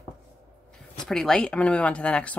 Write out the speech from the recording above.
It's pretty light. I'm going to move on to the next